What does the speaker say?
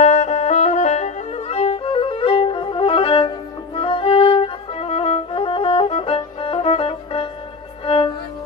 (no speech)